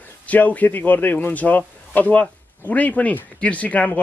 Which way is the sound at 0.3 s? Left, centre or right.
Centre.